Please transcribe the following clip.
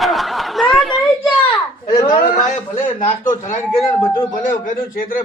ના, નહીં જા. અરે તારા બાએ ભલે નાસ્તો ધરાઈને કર્યો ને બધું ભલે કર્યું, છેતરે.